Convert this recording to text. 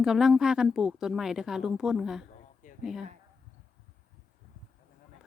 กำลังพากันปลูกต้นไม้เด้อค่ะลุงพ่นค่ะ นี่ค่ะ